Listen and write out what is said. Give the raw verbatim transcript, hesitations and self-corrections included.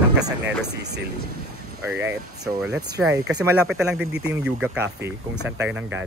Ng Casanello, Sicily. Alright, so let's try. Kasi malapit na lang din dito yung Yuga Cafe kung saan tayo nanggaling.